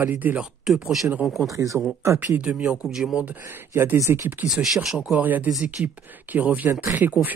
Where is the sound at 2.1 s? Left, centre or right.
Centre.